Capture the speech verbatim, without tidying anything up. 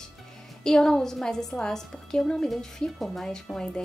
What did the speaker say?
E eu não uso mais esse laço porque eu não me identifico mais com a ideia.